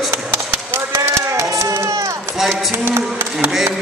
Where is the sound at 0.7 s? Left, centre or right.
Right.